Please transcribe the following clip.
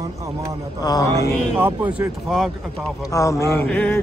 امان عطا۔ آمین۔ آپس اتفاق عطا فرما۔ آمین۔